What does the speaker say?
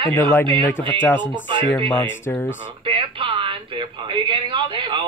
In the lightning lake of 1,000 seer monsters. Bear Pond. Bear Pond. Are you getting all this?